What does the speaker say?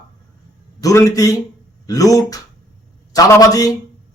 দুর্নীতি, লুট, চাঁদাবাজি।